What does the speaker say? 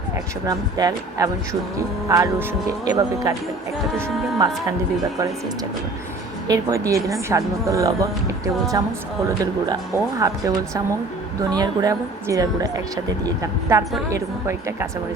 100 গ্রাম তেল এবং শুটকি আর রসুনকে এভাবে কাটবেন। একটা রসুনকে মাঝখান দিয়ে দুই ভাগ করার চেষ্টা করবেন। এরপর দিয়ে দিলাম স্বাদ মতো লবণ, 1 টেবিল চামচ হলুদের গুঁড়া ও হাফ টেবিল চামচ ধনিয়ার গুঁড়া এবং জিরার গুঁড়া একসাথে দিয়ে দিলাম। তারপর এরকম কয়েকটা কাঁচামরিচ।